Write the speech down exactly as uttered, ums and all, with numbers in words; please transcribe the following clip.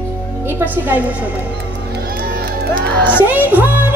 এই পাশে গাইবো সবাই। সেই ঘর।